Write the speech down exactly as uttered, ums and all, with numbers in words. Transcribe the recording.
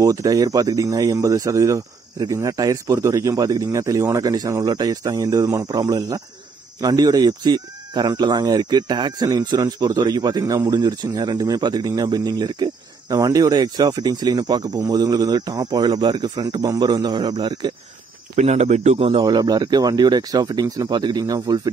Both tyre பார்த்துக்கிட்டிங்கன்னா எண்பது சதவீதம் இருக்குங்க. டயர்ஸ் பொறுத்த வரைக்கும் பார்த்துக்கிட்டிங்கன்னா தெளிவான கண்டிஷன் உள்ள டயர்ஸ் தான், எந்த விதமான ப்ராப்ளம் இல்லை. வண்டியோட எஃப்சி கரண்ட்டில் தாங்க இருக்குது. Tax and insurance பொறுத்த வரைக்கும் பார்த்தீங்கன்னா முடிஞ்சிருச்சுங்க. ரெண்டுமே பார்த்துக்கிட்டிங்கன்னா பெண்டிங்கில் இருக்குது. இந்த வண்டியோட எக்ஸ்ட்ரா ஃபிட்டிங்ஸ்லேன்னு பார்க்க போகும்போது உங்களுக்கு வந்து டாப் அவைலபிளாக இருக்குது, ஃப்ரண்ட் பம்பர் வந்து அவைலபிளாக இருக்குது, பின்னாண்ட பெட்டுக்கு வந்து அவைலபிளாக இருக்குது. வண்டியோட எக்ஸ்ட்ரா ஃபிட்டிங்ஸ்னு பார்த்துக்கிட்டிங்கன்னா ஃபுல்.